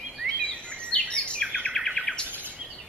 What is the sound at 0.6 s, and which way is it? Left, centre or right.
Bird vocalization, left.